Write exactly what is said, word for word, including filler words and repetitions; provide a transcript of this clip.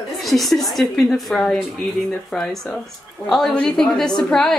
She's just dipping the fry and eating the fry sauce. Ollie, what do you think of this surprise?